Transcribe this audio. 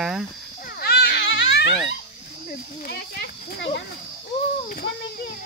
Una llama.